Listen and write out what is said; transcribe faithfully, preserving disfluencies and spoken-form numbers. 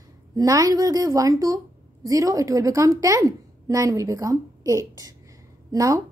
nine will give one to zero, it will become ten. nine will become eight. Now